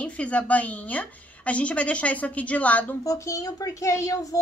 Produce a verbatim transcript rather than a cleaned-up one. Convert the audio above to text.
Fiz a bainha. A gente vai deixar isso aqui de lado um pouquinho, porque aí eu vou